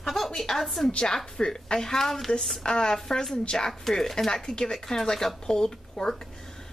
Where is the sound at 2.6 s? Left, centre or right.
Centre.